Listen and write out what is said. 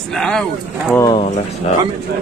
Lɛawen. Wah, Allah yeḥsen lɛawen.